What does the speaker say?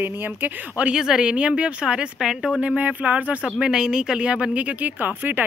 Geranium के। और ये जेरेनियम भी अब सारे स्पेंट होने में है फ्लावर्स, और सब में नई नई कलियां बन गई क्योंकि काफ़ी टाइम।